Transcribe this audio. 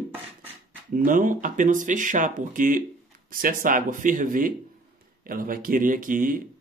Não apenas fechar, porque se essa água ferver, ela vai querer aqui.